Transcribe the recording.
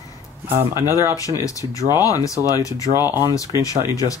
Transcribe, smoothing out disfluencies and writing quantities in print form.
Another option is to draw, and this will allow you to draw on the screenshot you just